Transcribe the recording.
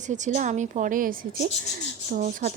এসেছিলো, আমি পরে এসেছি। তো।